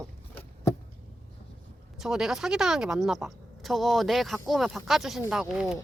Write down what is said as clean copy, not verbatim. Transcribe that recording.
저거 내가 사기당한 게 맞나 봐. 저거 내일 갖고 오면 바꿔주신다고.